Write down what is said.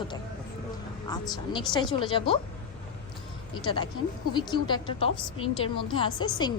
আচ্ছা, নেক্সটটাই চলে যাব। এটা দেখেন, খুবই কিউট একটা টপস, প্রিন্টের মধ্যে আছে, সেম।